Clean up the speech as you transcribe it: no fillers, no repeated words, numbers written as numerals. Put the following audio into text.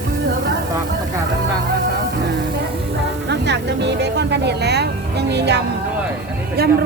ฝากประกาศดังๆนะครับ นอกจากจะมีเบคอนพันเห็ดแล้ว ยังมียำ ด้วยอันนี้เป็น ยำ